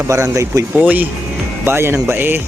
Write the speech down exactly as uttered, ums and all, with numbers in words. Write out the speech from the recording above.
Barangay Puypuy, Bayan ng Bay.